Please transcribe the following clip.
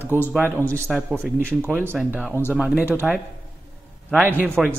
Goes bad on this type of ignition coils and on the magneto type. Right here, for example.